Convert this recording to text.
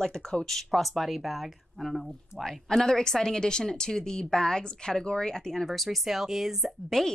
Like the Coach crossbody bag. I don't know why. Another exciting addition to the bags category at the anniversary sale is Béis.